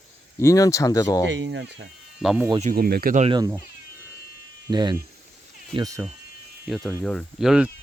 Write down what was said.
2년 차인데도 식재 2년 차. 나무가 지금 몇 개 달렸노? 넷, 여섯, 여덟, 열,